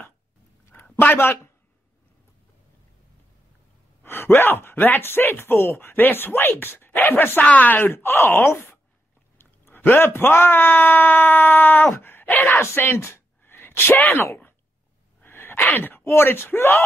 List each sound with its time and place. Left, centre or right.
0.8 s a sound: left
1.1 s speech: left
4.0 s speech: left
7.8 s speech: left
9.4 s speech: left
12.5 s a sound: left
15.2 s sneeze: left
16.0 s speech: left